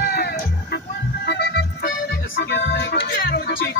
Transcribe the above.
Es que te quiero, chica.